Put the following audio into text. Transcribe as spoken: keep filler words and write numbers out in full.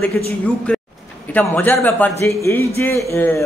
দেখেছি ইউক্রেন। এটা মজার ব্যাপার যে এই যে।